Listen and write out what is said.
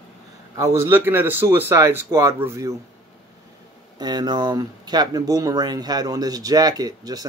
I was looking at a Suicide Squad review, and Captain Boomerang had on this jacket just